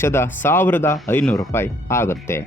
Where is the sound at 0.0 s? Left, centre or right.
Centre.